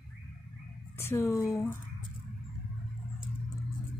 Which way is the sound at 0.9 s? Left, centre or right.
Centre.